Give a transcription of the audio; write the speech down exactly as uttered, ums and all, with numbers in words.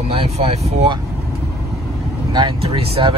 nine five four, nine three seven.